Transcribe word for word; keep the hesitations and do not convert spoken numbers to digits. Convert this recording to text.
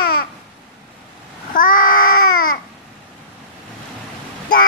Kha.